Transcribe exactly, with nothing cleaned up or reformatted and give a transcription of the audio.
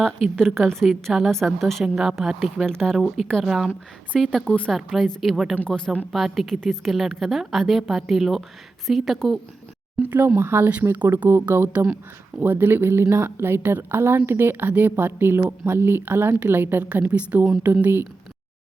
ఇద్దరు కలిసి చాలా సంతోషంగా పార్టీకి వెళ్తారు. ఇక రామ్ సీతకు సర్ప్రైజ్ ఇవ్వటం కోసం పార్టీకి తీసుకెళ్ళాడు కదా, అదే పార్టీలో సీతకు ఇంట్లో మహాలక్ష్మి కొడుకు గౌతమ్ వదిలి వెళ్ళిన లైటర్ అలాంటిదే అదే పార్టీలో మళ్ళీ అలాంటి లైటర్ కనిపిస్తూ ఉంటుంది.